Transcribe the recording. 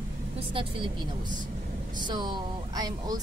who's not Filipinos. So I'm also